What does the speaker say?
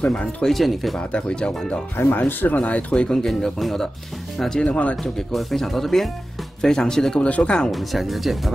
会蛮推荐你可以把它带回家玩的，还蛮适合拿来推坑给你的朋友的。那今天的话呢，就给各位分享到这边，非常谢谢各位的收看，我们下期再见，拜拜。